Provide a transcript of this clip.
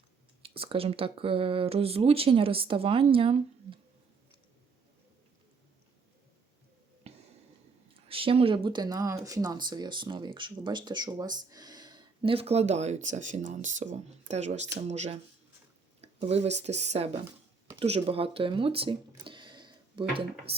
Скажімо так, розлучення, розставання. Ще може бути на фінансовій основі, якщо ви бачите, що у вас не вкладаються фінансово. Теж вас це може вивести з себе. Дуже багато емоцій. Будете.